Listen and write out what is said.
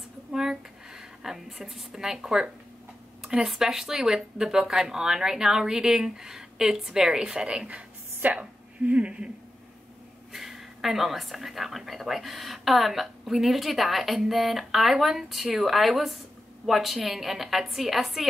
Bookmark, since it's the Nightcourt, and especially with the book I'm on right now reading, it's very fitting. So I'm almost done with that one, by the way. We need to do that, and then I was watching an Etsy.